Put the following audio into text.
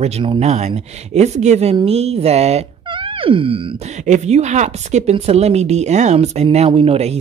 Original Nun. It's giving me that, if you hop, skip into Lemme DMs, and now we know that he's